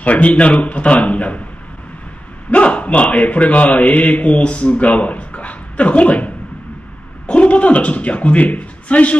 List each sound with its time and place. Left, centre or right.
0.0 s speech: left
2.5 s a man's voice: left